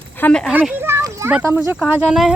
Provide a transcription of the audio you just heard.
हमें बता मुझे कहाँ जाना है।